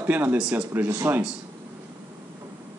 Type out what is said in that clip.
A pena descer as projeções?